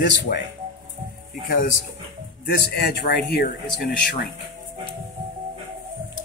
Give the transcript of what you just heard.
This way, because this edge right here is going to shrink.